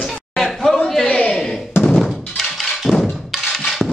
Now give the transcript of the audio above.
Pode.